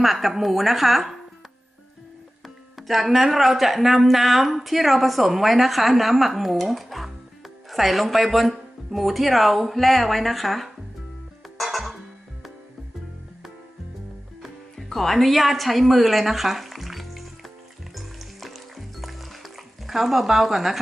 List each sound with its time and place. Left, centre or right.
0.0 s speech: centre
2.4 s speech: centre
11.5 s music: centre
14.4 s music: centre